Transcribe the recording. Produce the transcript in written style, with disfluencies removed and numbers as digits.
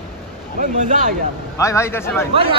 भाई मजा आ गया भाई, भाई इधर से भाई।